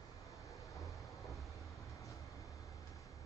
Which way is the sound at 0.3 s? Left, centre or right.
Left.